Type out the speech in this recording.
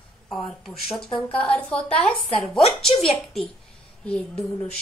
और पुरुषोत्तम का अर्थ होता है सर्वोच्च व्यक्ति। ये दोनों।